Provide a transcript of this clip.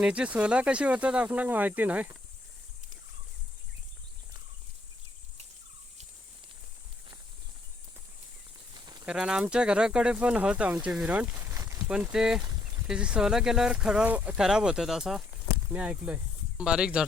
याची सोला कशी होतात आपणाक माहिती नाही. कारण आमच्या घराकडे पण होत आमचे विरण, पण ते त्याची सोला केल्यावर खराब खराब होतात असं मी ऐकलंय. बारीक झाड.